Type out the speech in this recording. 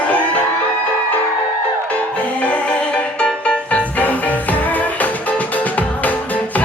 Yeah. Baby girl.